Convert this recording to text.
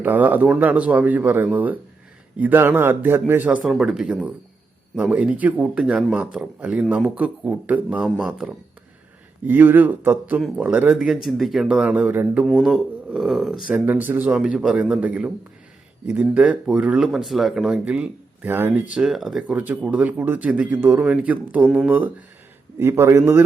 അതുകൊണ്ടാണ് സ്വാമിജി പറയുന്നത്, ഇതാണ് ആധ്യാത്മിക ശാസ്ത്രം പഠിപ്പിക്കുന്നത്. എനിക്ക് കൂട്ട് ഞാൻ മാത്രം, അല്ലെങ്കിൽ നമുക്ക് കൂട്ട് നാം മാത്രം. ഈ ഒരു തത്വം വളരെയധികം ചിന്തിക്കേണ്ടതാണ്. 2-3 സെൻറ്റൻസിൽ സ്വാമിജി പറയുന്നുണ്ടെങ്കിലും ഇതിന്റെ പൊരുൾ മനസ്സിലാക്കണമെങ്കിൽ ധ്യാനിച്ച് അതേക്കുറിച്ച് കൂടുതൽ കൂടുതൽ ചിന്തിക്കും തോറും എനിക്ക് തോന്നുന്നത് ഈ പറയുന്നതിൽ.